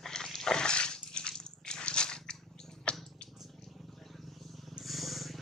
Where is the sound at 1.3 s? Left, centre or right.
Left.